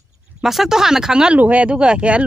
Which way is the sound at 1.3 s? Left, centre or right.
Right.